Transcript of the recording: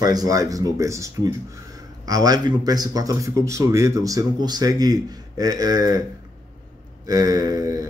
Faz lives no OBS Studio, a live no PS4 ela fica obsoleta, você não consegue.